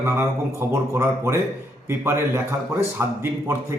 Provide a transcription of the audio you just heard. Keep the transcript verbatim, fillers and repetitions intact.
নানা রকম খবর করার পরে, পেপারে লেখার পরে সাত দিন পর থেকে।